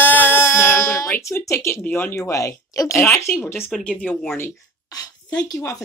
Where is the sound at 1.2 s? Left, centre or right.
Left.